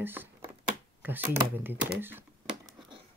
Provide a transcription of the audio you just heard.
Casilla 23.